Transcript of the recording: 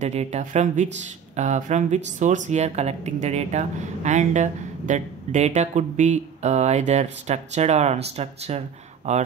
The data from which source we are collecting the data, and the data could be either structured or unstructured or